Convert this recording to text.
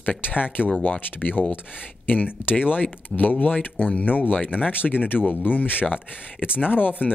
Spectacular watch to behold in daylight, low light, or no light. And I'm actually going to do a lume shot. It's not often that